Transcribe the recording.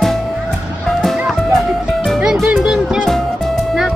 Dun, dun, dun, dun.